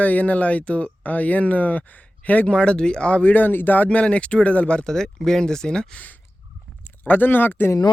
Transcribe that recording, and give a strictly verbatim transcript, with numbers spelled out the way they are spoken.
ಏನೆಲ್ಲ ಆಯಿತು, ಏನು ಹೇಗೆ ಮಾಡಿದ್ವಿ, ಆ ವಿಡಿಯೋ ಇದಾದಮೇಲೆ ನೆಕ್ಸ್ಟ್ ವೀಡಿಯೋದಲ್ಲಿ ಬರ್ತದೆ behind the scene, ಅದನ್ನು ಹಾಕ್ತೀನಿ.